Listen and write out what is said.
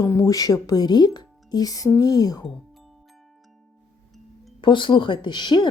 Тому що пиріг із снігу. Послухайте ще.